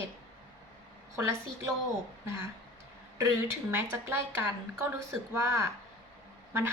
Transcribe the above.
ศ คนละซีกโลกนะคะ หรือถึงแม้จะใกล้กันก็รู้สึกว่า มัน